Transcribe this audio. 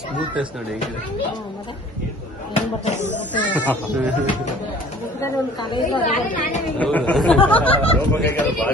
Smoothness ನೋಡಿ ಹೆಂಗಿದೆ. ಮತ್ತೆ ಹೆಂಗ್ ಬರ್ತದೆ? ಮುಖದಲ್ಲಿ ಒಂದು ಕಲೆ. ಹೌದು.